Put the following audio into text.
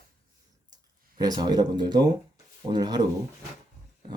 그래서 여러분들도 오늘 하루